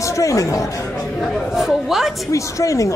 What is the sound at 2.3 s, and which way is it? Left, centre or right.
Speech, left.